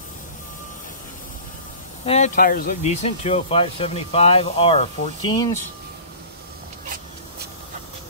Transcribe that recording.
Tires look decent, 205/75 R14s.